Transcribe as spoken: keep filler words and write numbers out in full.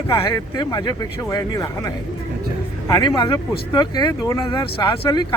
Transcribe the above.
आहेत ते माझ्यापेक्षा वयाने लहान आहेत आणि माझं पुस्तक हे दोन हजार सहा साली.